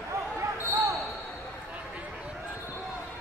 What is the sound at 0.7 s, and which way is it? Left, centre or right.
Basketball bounce, right.